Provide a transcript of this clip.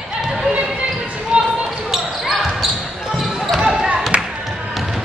That's a big thing when she walks up to her.